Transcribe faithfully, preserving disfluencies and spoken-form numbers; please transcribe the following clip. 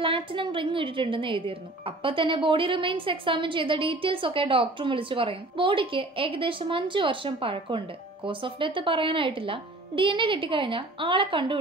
Platinum ring ഇട്ടിട്ടുണ്ടെന്ന് എഴുതിയിരുന്നു. അപ്പൊ തന്നെ body remains examine ചെയ്ത ഡീറ്റെയിൽസ് ഒക്കെ ഡോക്ടറും വിളിച്ചു പറയും. ബോഡിക്ക് ഏകദേശം അഞ്ചു വർഷം പഴക്കമുണ്ട്. Cos of death പറയാനായിട്ടില്ല. D N A കിട്ടിക്കഴിഞ്ഞാൽ ആളെ കണ്ടു.